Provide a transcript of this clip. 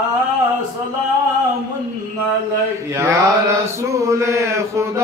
सलामुन अलैक। या रसूल खुदा।